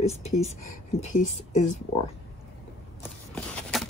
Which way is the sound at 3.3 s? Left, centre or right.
Centre.